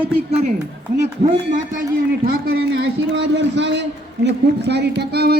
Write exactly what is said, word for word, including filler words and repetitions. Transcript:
કરે અને ખૂબ માતાજી અને ઠાકર એને આશીર્વાદ વરસાવે અને ખૂબ સારી ટકાવારી.